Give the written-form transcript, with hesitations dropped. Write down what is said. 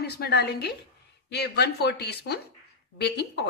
इसमें डालेंगे ये 1/4 teaspoon baking powder.